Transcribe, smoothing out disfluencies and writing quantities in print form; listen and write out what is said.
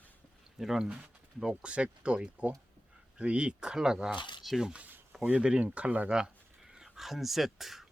이런 녹색도 있고, 그래서 이 컬러가 지금 보여드린 컬러가 한 세트.